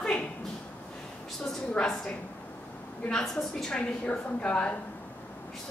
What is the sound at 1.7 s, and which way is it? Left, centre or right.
Speech, centre.